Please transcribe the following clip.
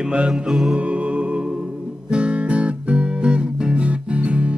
Mandou.